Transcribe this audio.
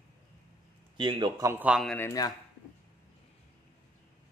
Chiên đục không khoan anh em nha.